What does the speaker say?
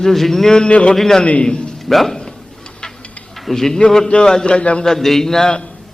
সিন্নি উন্নি করি না নি, না? তো সিন্নি করতেও আজকাল আমরা দেই না।